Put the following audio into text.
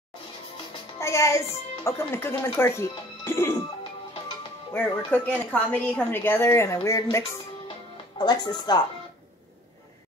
Hi guys, welcome to Cooking with Corky. Where we're cooking and comedy come together in a weird mix. Alexa, stop.